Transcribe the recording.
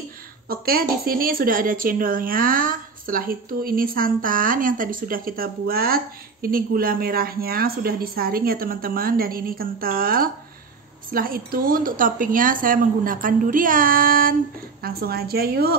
Oke, di sini sudah ada cendolnya. Setelah itu ini santan yang tadi sudah kita buat. Ini gula merahnya sudah disaring ya teman-teman, dan ini kental. Setelah itu untuk toppingnya saya menggunakan durian. Langsung aja yuk.